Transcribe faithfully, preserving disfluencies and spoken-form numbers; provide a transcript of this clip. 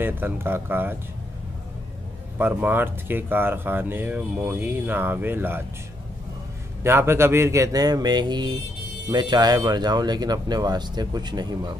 तन का काज, परमार्थ के कारखाने मोही न आवे लाज। यहाँ पे कबीर कहते हैं मैं ही मैं चाहे मर जाऊं लेकिन अपने वास्ते कुछ नहीं मांगू।